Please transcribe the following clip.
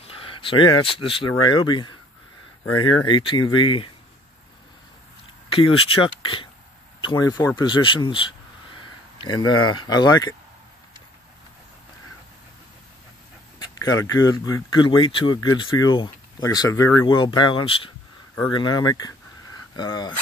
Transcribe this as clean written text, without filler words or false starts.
So yeah, this is the Ryobi right here, 18V keyless chuck, 24 positions, and I like it. Got a good weight to it, good feel. Like I said, very well balanced, ergonomic.